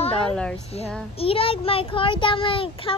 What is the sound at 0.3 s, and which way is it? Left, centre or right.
Speech, centre.